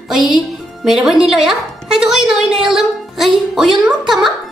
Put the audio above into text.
Ay merhaba Niloya. Hadi oyun oynayalım. Ay oyun mu? Tamam.